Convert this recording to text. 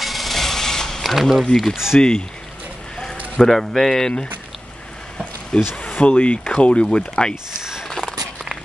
I don't know if you could see, but our van is fully coated with ice.